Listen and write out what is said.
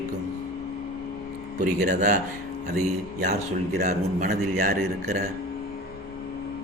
புரிகிறதா? அது யார் சொல்கிறார்? உன் மனதில் யார் இருக்கிறார்?